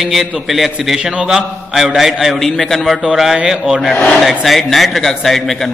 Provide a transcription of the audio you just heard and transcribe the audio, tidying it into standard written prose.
तो पहले ऑक्सीडेशन होगा, आयोडाइड आयोडीन में कन्वर्ट हो रहा है और nitrogen dioxide nitric oxide में।